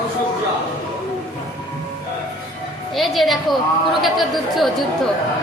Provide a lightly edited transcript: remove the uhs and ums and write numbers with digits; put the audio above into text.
এই যে দেখো কুরুক্ষেত্রের যুদ্ধ।